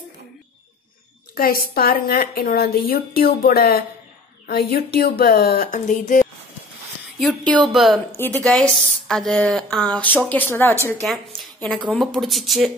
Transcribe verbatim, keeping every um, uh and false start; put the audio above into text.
Guys பாருங்க, என்னோட அந்த யூடியூபோட யூடியூப் அந்த இது யூடியூப் இது கைஸ், அது ஷோகேஸில் தான் வச்சுருக்கேன். எனக்கு ரொம்ப பிடிச்சிச்சு.